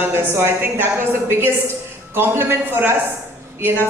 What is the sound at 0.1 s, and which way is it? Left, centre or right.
A woman's voice, right.